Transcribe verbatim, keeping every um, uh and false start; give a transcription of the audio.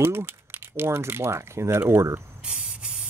Blue, orange, black in that order.